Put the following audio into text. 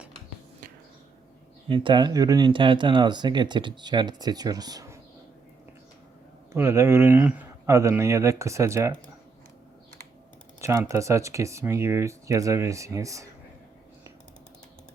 Ürünü internetten aldıysak e-ticaret seçiyoruz. Burada ürünün adını ya da kısaca çanta, saç kesimi gibi yazabilirsiniz.